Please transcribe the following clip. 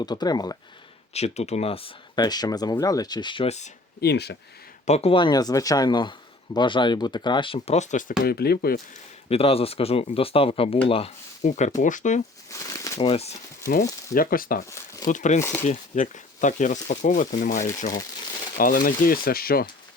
Тут отримали. Чи тут у нас те, що ми замовляли, чи щось інше. Пакування, звичайно, бажаю бути кращим. Просто з такою плівкою. Відразу скажу, доставка була Укрпоштою. Ось, ну, якось так. Тут, в принципі, як так і розпаковувати немає чого. Але надіюся, що